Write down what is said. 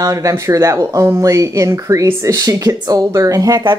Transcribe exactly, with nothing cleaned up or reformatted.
And I'm sure that will only increase as she gets older. And heck, I've